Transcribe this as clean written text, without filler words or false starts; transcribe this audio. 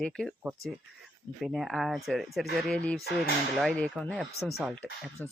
കുറച്ച് പിന്നെ ആ ചെറിയ ചെറിയ ലീവ്സ് വരുന്നുണ്ടല്ലോ, അതിലേക്കൊന്ന് എപ്സം സാൾട്ട്.